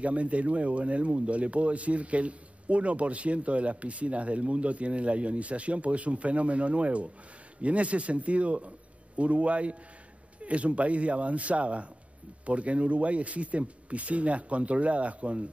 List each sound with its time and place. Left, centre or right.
0.0 s speech: right